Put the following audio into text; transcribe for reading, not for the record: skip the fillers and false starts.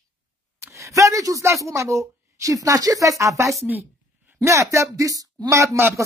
Very useless woman, oh. Now she first advised me. Me, I tell this madman because.